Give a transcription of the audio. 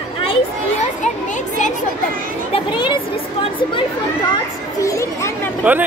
Eyes, ears and make sense of them. The brain is responsible for thoughts, feeling and memory.